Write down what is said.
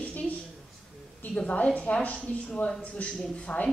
Wichtig, die Gewalt herrscht nicht nur zwischen den Feinden.